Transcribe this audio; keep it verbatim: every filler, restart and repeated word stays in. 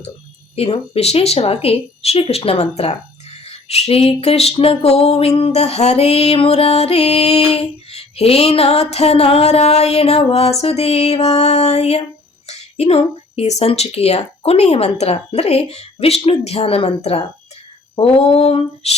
ಇನ್ನು ವಿಶೇಷವಾಗಿ ಶ್ರೀಕೃಷ್ಣ ಮಂತ್ರ. ಶ್ರೀಕೃಷ್ಣ ಗೋವಿಂದ ಹರೇ ಮುರಾರೇ, ಹೇ ನಾಥ ನಾರಾಯಣ ವಾಸುದೇವಾಯ. ಇನ್ನು ಈ ಸಂಚಿಕೆಯ ಕೊನೆಯ ಮಂತ್ರ ಅಂದರೆ ವಿಷ್ಣು ಧ್ಯಾನ ಮಂತ್ರ. ಓಂ.